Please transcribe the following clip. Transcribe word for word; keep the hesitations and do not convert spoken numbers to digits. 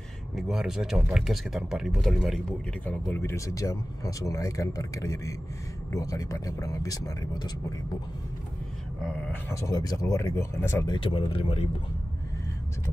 Ini gue harusnya cuma parkir sekitar empat ribu atau lima ribu. Jadi kalau gue lebih dari sejam langsung naik kan parkir jadi dua kali lipatnya kurang lebih sembilan ribu atau sepuluh ribu. Uh, langsung nggak bisa keluar nih gue karena saldonya cuma lima ribu. Situ.